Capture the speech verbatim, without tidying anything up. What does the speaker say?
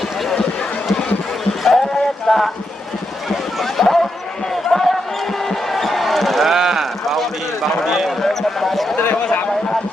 อ่าเบาดีเบาดี จะได้ว่าสาม